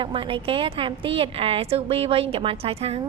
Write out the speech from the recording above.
ង់បានអីគេថែមទៀតឯស៊ូប៊ីវិញគេបានឆ្លើយថា។